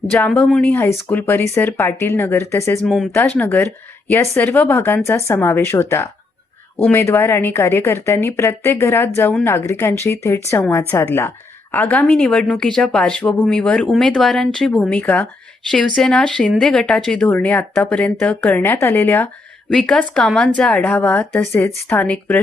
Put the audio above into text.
जांभमुनी high school परिसर, पाटील नगर तसेच मुमताज नगर या सर्व भागांचा समावेश होता. उमेदवार आणि कार्यकर्त्यांनी प्रत्येक घरात जाऊन नागरिकांशी थेट संवाद साधला. आगामी निवडणुकीच्या पार्श्वभूमीवर उमेदवारांची भूमिका, शिवसेना शिंदे गटाची धोरणे, आतापर्यंत करण्यात आलेल्या विकास कामांचा आढावा तसेच स्थानिक